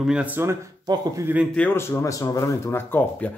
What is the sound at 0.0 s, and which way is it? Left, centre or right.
Speech, centre.